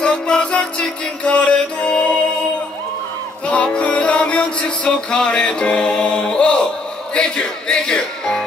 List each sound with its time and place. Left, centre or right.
0.0 s music: centre
3.4 s music: centre